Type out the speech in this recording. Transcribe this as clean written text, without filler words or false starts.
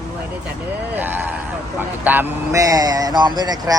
รวยด้วยจ้ะเด้อ ขอบคุณ ฝากติดตามแม่นอมด้วยนะคร